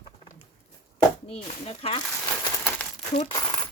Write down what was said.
นี่นะคะ ชุด